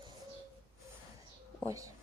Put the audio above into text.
Ось.